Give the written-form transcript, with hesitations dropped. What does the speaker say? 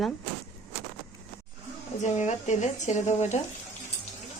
এই যে আমি এবার তেলে ছেড়ে দেবো এটা।